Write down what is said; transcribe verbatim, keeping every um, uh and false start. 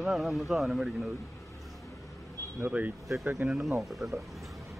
നമ്മൾ സാധനം മേടിക്കുന്നത്. പിന്നെ റേറ്റൊക്കെ എങ്ങനെയുണ്ടെന്ന് നോക്കട്ടെ കേട്ടോ.